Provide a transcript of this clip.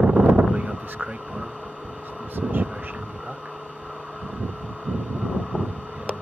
Going up this creek bottom, still search for a chamois buck. Head on.